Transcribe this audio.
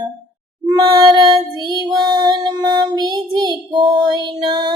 મારા જીવનમાં બીજી કોઈ.